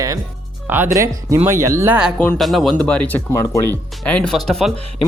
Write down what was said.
ಆದರೆ ನಿಮ್ಮ ಎಲ್ಲ ಅಕೌಂಟನ್ನು ಒಂದು ಬಾರಿ ಚೆಕ್ ಮಾಡ್ಕೊಳ್ಳಿ. And first of all ನಿಮ್ಮ